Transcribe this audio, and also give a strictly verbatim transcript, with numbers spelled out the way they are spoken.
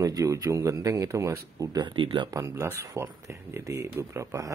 Menuju ujung genteng itu mas udah di delapan belas volt ya. Jadi beberapa